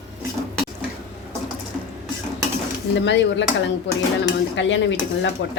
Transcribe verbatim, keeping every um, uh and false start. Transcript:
இந்த மாதிரி உருளைக்கிழங்கு பொரியலை நம்ம வந்து கல்யாண வீட்டுக்கெல்லாம் போட்டால்.